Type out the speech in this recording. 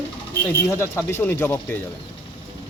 তাই 2026-এ উনি জবাব পেয়ে যাবেন।